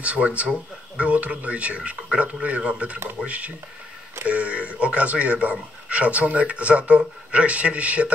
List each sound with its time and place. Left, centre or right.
0.0 s speech: right